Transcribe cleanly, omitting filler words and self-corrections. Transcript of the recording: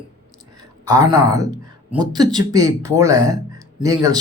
ஆனால் முத்துச்சிப்பியைப் போல நீங்கள்.